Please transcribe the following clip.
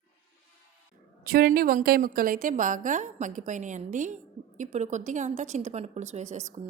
చూడండి, వంకాయ ముక్కలు అయితే బాగా మగ్గిపోయినాయండి. ఇప్పుడు కొద్దిగా అంతా చింతపండు పులుసు వేసేసుకుందాం.